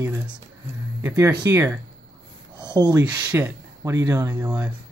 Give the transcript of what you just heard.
This. If you're here, holy shit, what are you doing in your life?